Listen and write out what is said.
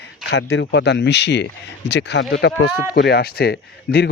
খাদ্যের উপাদান মিশিয়ে যে খাদ্যটা প্রস্তুত করে আসছে দীর্ঘ।